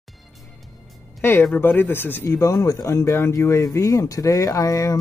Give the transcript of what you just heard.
Hey everybody, this is Ebone with Unbound UAV, and today I am